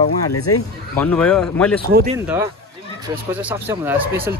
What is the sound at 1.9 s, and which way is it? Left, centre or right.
Speech, right.